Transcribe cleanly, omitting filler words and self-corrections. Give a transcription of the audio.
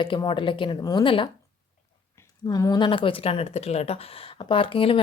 മോഡലൊക്കെയാണ്. മൂന്നല്ല, മൂന്നെണ്ണമൊക്കെ വെച്ചിട്ടാണ് എടുത്തിട്ടുള്ളത് കേട്ടോ. അപ്പോൾ ആർക്കെങ്കിലും.